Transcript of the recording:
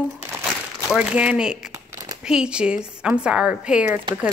Organic peaches, I'm sorry, pears, because